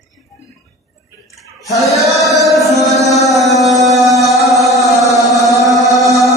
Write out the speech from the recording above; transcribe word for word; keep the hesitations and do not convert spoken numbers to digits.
حي على الفلاح.